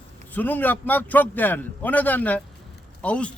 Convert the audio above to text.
Sunum yapmak çok değerli. O nedenle Ağustos